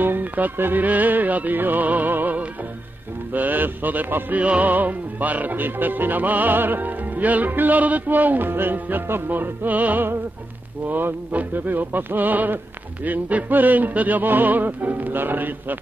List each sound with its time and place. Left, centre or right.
0.0 s music: right